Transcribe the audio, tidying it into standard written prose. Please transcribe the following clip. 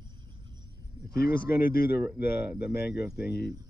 If he was going to do the mangrove thing, he